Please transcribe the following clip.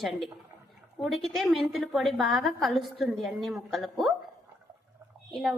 ఉడికితే మెంతుల పొడి బాగా కలుస్తుంది అన్ని ముక్కలకు. ఇలా.